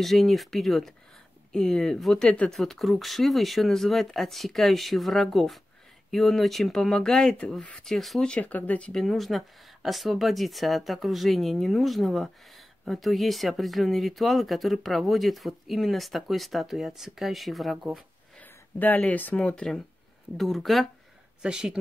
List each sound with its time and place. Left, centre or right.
0.0 s speech: centre
2.2 s speech: left
2.5 s speech: centre
8.3 s speech: left
8.9 s speech: centre
18.4 s a sound: left
19.0 s speech: left
19.3 s speech: centre
20.3 s speech: centre
21.4 s speech: centre